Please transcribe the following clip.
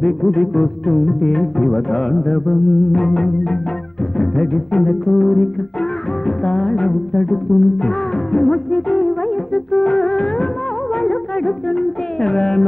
కుదికొస్తుంటే శివతాండవం, తడిసిన కోరిక తాళం తడుతుంటే ముసిరి వయసుకు మోవలు కడుతుంటే.